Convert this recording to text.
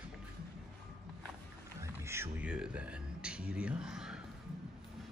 Let me show you the interior.